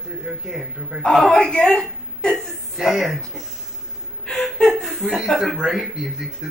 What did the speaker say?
Okay, go back. Oh my goodness. Dance. We need some rave music to.